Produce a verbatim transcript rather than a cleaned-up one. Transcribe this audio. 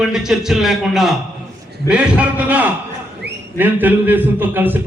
ఎటువంటి చర్చలు లేకుండా బేషరతుగా నేను తెలుగుదేశంతో కలిసి.